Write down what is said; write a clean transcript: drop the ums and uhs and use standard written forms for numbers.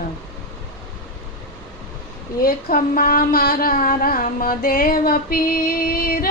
એ ખમ્મા મારા રામદેવ પીર.